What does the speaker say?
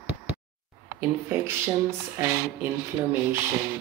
Infections and inflammation.